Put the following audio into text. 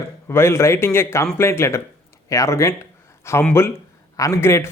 While writing a complaint letter. Arrogant, humble, ungrateful.